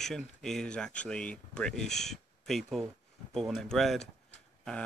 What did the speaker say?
Is actually British people, born and bred.